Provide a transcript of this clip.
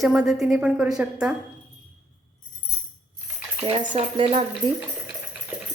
मदतीने पण करू शकता. हे असं आपल्याला अगदी.